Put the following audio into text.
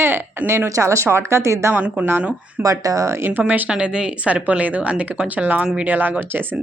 నేను చాలా షార్ట్గా తీద్దాం అనుకున్నాను, బట్ ఇన్ఫర్మేషన్ అనేది సరిపోలేదు, అందుకే కొంచెం లాంగ్ వీడియో లాగా వచ్చేసింది.